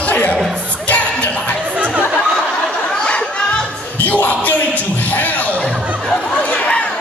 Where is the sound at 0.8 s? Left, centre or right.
Left.